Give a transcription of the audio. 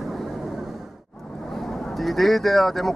Die Idee der